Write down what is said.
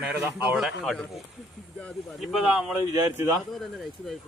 നേരെ ദാ അവിടെ ആട്ട് പോകും. ഇപ്പൊ നമ്മൾ വിചാരിച്ചതാ.